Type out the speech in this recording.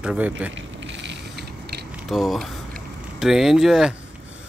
Motorway पे। तो train जो है।